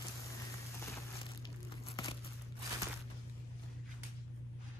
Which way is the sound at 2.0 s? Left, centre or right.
Centre.